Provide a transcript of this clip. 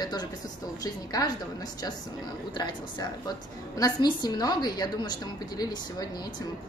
Тоже присутствовал в жизни каждого, но сейчас утратился. Вот у нас миссий много, и я думаю, что мы поделились сегодня этим.